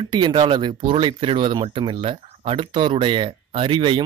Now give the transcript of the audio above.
திருட்டு என்றால் அது பொருளை திருடுவது மட்டுமில்லை, அடுத்தவருடைய அறிவையும்.